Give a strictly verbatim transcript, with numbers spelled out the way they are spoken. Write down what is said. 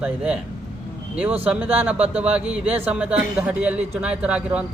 ಇದೆ. ನೀವು ಸಂವಿಧಾನಬದ್ಧವಾಗಿ ಇದೇ ಸಂವಿಧಾನದ ಅಡಿಯಲ್ಲಿ ಚುನಾಯಿತರಾಗಿರುವಂಥ.